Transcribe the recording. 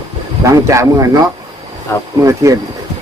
หลังจากเมื่อเนาะ ครับ เมื่อเทียน